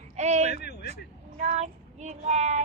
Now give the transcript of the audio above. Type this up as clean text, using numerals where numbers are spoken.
Not.